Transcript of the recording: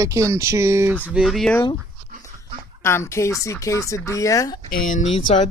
Pick and choose video. I'm Kacey Casadilla, and these are